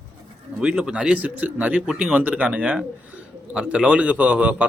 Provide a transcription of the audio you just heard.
நம்ம வீட்டில் இப்போ நிறைய சிப்ஸ், நிறைய குட்டிங்க வந்திருக்கானுங்க. அடுத்த லெவலுக்கு.